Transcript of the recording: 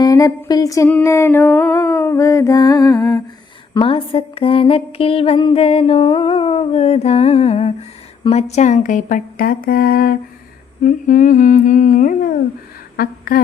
நினப்பில் சின்ன நோவுதான், மாசக்கணக்கில் வந்த நோவுதான், மச்சான் கை பட்டாக்கா அக்கா.